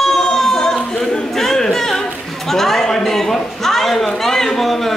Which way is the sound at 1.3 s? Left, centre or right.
Centre.